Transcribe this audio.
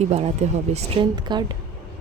বাড়াতে হবে strength card.